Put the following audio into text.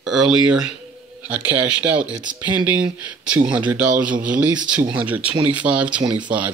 Earlier, I cashed out. It's pending. $200 was released, $225.25.